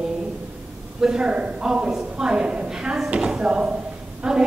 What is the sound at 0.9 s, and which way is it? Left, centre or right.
A woman's voice, centre.